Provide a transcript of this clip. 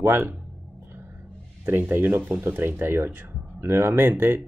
Igual 31.38. Nuevamente.